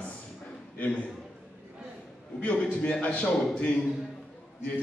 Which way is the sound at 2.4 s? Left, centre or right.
Left.